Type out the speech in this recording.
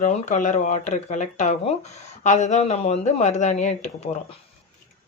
Brown colour water collect ஆகும். அதை தான் நம்ம வந்து மருதாணியாக இட்டுக்க போகிறோம்.